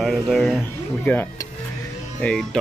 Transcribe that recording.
Out of there, we got a